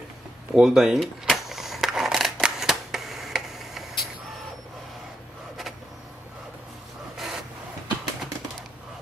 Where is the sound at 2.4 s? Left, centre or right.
Centre.